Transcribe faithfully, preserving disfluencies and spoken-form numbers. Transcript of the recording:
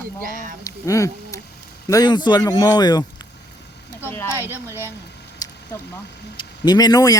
อืม แล้วยังสวนบักโมอยู่ ต้มไก่เด้อมื้อแรง ต้มบ่ มีเมนูหยัง